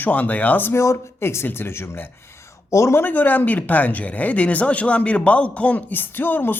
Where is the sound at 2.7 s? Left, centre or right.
Left.